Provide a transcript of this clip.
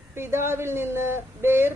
പിതാവിൽ നിന്ന്.